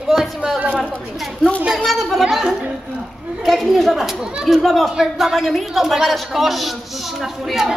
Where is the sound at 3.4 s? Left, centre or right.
Centre.